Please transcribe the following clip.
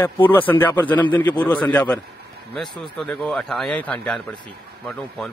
पूर्व संध्या पर, जन्मदिन की पूर्व संध्या पर? महसूस तो देखो अठा आया ही थान ध्यान पड़सी, मटू फोन।